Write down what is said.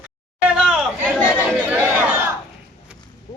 ಬೇಡ.